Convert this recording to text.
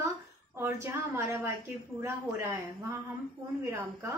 और जहां हमारा वाक्य पूरा हो रहा है वहां हम पूर्ण विराम का।